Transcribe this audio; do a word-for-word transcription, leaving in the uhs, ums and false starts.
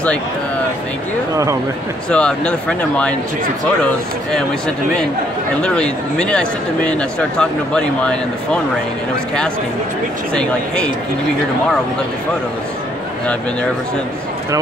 Like, uh, thank you. Oh, man. So uh, another friend of mine took some photos, and we sent them in. And literally, the minute I sent them in, I started talking to a buddy of mine, and the phone rang, and it was casting, saying like, hey, can you be here tomorrow? We love your photos. And I've been there ever since. And I